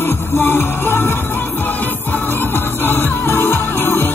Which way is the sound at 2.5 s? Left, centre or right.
Left.